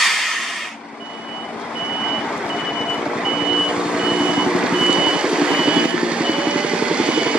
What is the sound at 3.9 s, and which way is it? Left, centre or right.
Reversing beeps, right.